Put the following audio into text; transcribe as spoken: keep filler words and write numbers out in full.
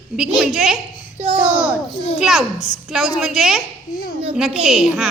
बीक म्हणजे clause. Clause म्हणजे नखे. हां.